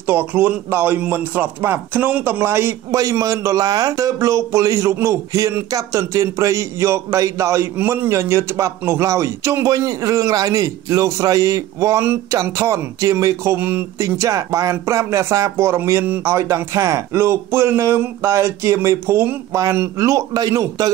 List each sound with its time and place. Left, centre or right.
0.0 s speech: right
3.0 s a man's voice: right
14.0 s a man's voice: right